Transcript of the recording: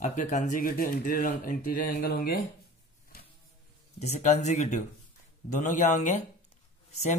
आपके consecutive interior angle होंगे, जैसे कंसेक्यूटिव दोनों क्या होंगे, सेम।